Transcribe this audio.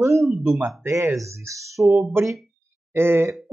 Uma tese sobre